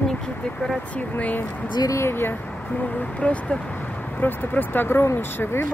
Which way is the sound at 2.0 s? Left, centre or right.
Left.